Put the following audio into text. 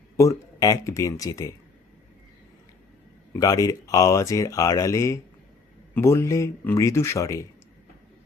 ওর এক বেঞ্চিতে। গাড়ির আওয়াজের আড়ালে বললে মৃদু স্বরে।